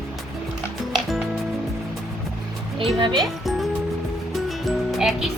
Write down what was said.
এইভাবে একই।